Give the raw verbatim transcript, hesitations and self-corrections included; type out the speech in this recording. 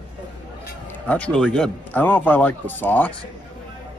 That's really good. I don't know if I like the sauce.